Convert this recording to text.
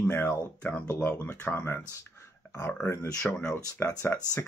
Email down below in the comments or in the show notes. That's at